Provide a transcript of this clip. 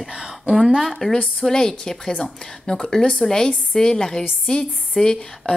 On a le soleil qui est présent. Donc le soleil, c'est la réussite, c'est